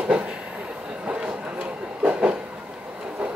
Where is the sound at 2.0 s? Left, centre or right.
Right.